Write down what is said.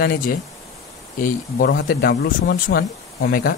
জানি যে এই বড় হাতের ডাব্লু সমান সমান ওমেগা।